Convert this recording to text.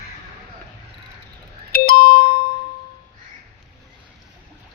(no speech)